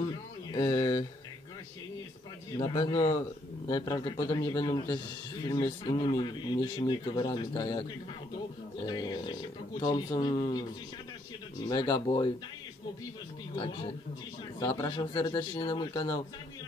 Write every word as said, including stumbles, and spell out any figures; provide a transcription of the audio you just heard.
Yy, na pewno najprawdopodobniej będą też filmy z innymi mniejszymi youtuberami, tak jak yy, Thompson, Megaboy. Także zapraszam serdecznie na mój kanał.